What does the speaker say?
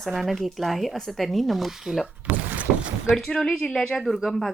शासनानं घेतला आहे, असं त्यांनी नमूद केलं. गडचिरोली जिल्ह्याच्या दुर्गम भागात.